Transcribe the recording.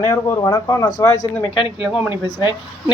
அனைவருக்கும் ஒரு வணக்கம். நான் சிவாஜிலேருந்து மெக்கானிக் இளங்கோமணி பேசுகிறேன்.